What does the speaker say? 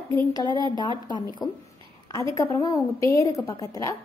Green கலராக dot காமிக்கும். அதுக்கப்புறமா உங்கள் பேருக்கு பக்கத்தில்.